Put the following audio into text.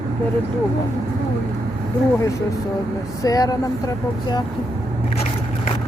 Передумав. Друге щось одне. Сира нам треба взяти.